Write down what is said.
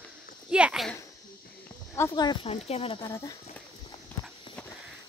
Yeah. Of गरेर front camera पार त।